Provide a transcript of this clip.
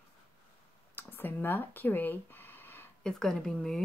So Mercury is going to be moving.